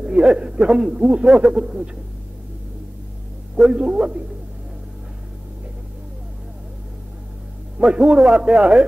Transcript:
है कि हम दूसरों से कुछ पूछें, कोई जरूरत ही नहीं। मशहूर वाकया है।